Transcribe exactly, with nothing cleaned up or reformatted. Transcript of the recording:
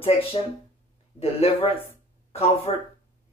Protection, deliverance, comfort.